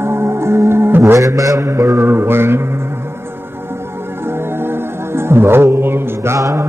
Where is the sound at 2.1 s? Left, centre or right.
Right.